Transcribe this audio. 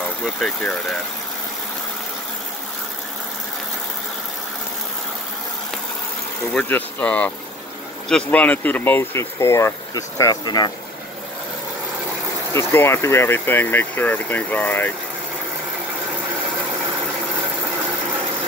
We'll take care of that. But we're just running through the motions for her, just testing her. Just going through everything, make sure everything's all right.